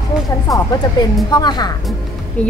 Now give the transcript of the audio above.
ช่วงชั้น2ก็จะเป็นห้องอาหาร มี